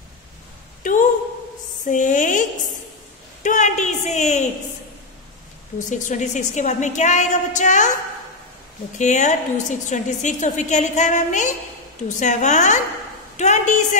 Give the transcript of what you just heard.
2 6 26. 2 6 26 के बाद में क्या आएगा बच्चा? Look here, 2 6 26 और फिर क्या लिखा है मैम ने? 2 7 27.